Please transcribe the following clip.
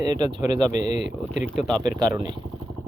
এটা ঝরে যাবে এই অতিরিক্ত তাপের কারণে।